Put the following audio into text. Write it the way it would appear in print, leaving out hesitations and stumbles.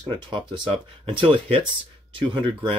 Just going to top this up until it hits 200 grams.